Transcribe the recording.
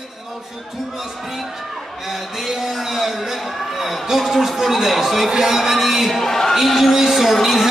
And also Thomas Brink. They are doctors for today. So if you have any injuries or need